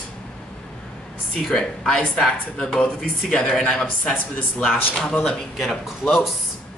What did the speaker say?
Secret, I stacked the both of these together and I'm obsessed with this lash combo. Let me get up close.